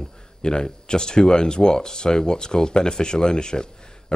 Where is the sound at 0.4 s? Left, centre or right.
Left.